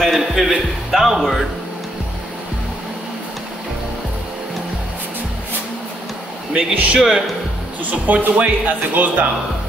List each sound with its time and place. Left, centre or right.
0.0 s a man's voice: centre
6.5 s speech: right
7.0 s speech: centre
7.8 s speech: right